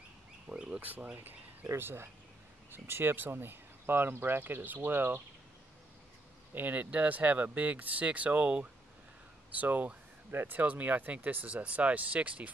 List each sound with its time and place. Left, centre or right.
0.5 s a sound: centre
0.7 s speech: right
1.7 s speech: right
6.5 s speech: right